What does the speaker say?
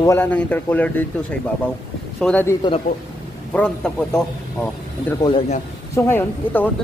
Wala nang intercooler dito sa ibabaw. So na dito na po, front na po ito. Oh, intercooler niya. So ngayon, ito,